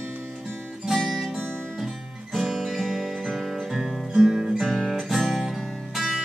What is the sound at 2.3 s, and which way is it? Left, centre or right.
Music, centre.